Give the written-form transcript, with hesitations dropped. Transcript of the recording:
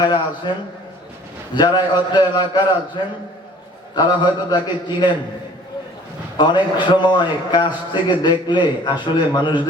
আছেন, যারা অত্র এলাকার আছেন তারা হয়তো তাকে চিনেন। অনেক সময় কাছ থেকে দেখলে আসলে মানুষদের।